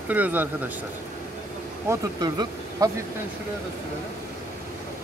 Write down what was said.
Tutturuyoruz arkadaşlar. Oturtturduk. Hafiften şuraya da sürelim.